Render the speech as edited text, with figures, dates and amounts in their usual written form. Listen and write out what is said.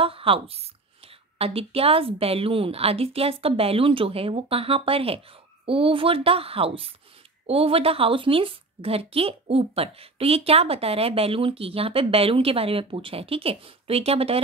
House. Aditya's balloon, Aditya's का balloon जो है वो कहाँ पर है? Over the house. Over the house means घर के ऊपर। तो ये क्या बता रहा है बैलून की, यहाँ पे बैलून के बारे में पूछा है, ठीक है। तो ये क्या बता रहा है?